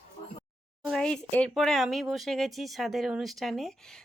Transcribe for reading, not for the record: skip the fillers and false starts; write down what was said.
Guys, এরপরে আমি বসে গেছি স্বাদের অনুষ্ঠানে।